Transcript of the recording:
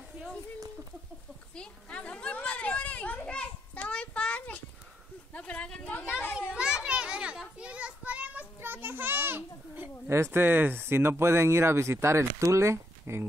Sí, está muy padre. Está muy padre. No, pero hagan Está muy padre. Y los podemos proteger. Si no pueden ir a visitar el Tule en